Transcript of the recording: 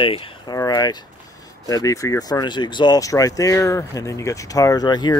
All right, that'd be for your furnace exhaust right there, and then you got your tires right here.